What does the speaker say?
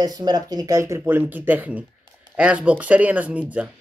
Σήμερα ποια είναι η καλύτερη πολεμική τέχνη. Ένας μποξέρ ή ένας νίντζα.